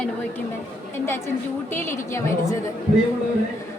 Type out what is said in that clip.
അനുഭവിക്കുന്നത്. എന്റെ അച്ഛൻ ഡ്യൂട്ടിയിലിരിക്കുക മരിച്ചത്.